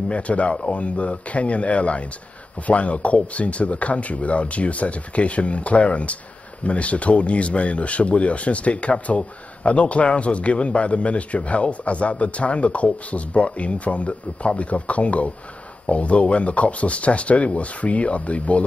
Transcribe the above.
Meted out on the Kenyan Airlines for flying a corpse into the country without due certification and clearance. The minister told newsmen in Osogbo, the Osun State capital, that no clearance was given by the Ministry of Health as at the time the corpse was brought in from the Republic of Congo. Although when the corpse was tested, it was free of the Ebola.